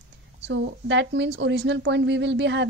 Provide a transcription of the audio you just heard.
So that means original point we will be having.